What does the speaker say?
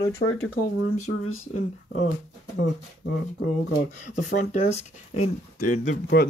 I tried to call room service and, oh god, the front desk, and the